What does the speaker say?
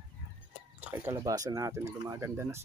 Tsaka yung kalabasa natin na gumaganda na.